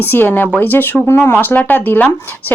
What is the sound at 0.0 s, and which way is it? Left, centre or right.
Speech, left.